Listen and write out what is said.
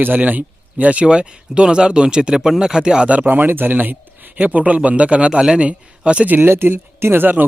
झाले नाही. याशिवाय 2253 खाते आधार प्रमाणित झाले नाहीत. हे पोर्टल बंद करण्यात आल्याने असे जिल्ह्यातील 3900.